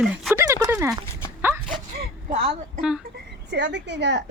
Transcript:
కుట్టిందా కుట్టిందా? కాదు, చేతికి.